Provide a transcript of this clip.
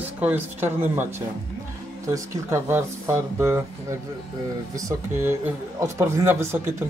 Wszystko jest w czarnym macie. To jest kilka warstw farby wysokiej, odpornej na wysokie